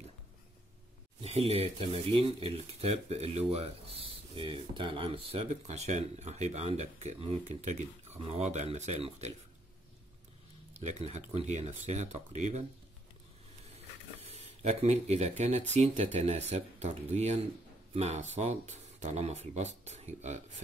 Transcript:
نحل تمارين الكتاب اللي هو بتاع العام السابق، عشان هيبقى عندك ممكن تجد مواضع المسائل مختلفة، لكن هتكون هي نفسها تقريبا. أكمل. إذا كانت س تتناسب طرديا مع ص، طالما في البسط يبقى.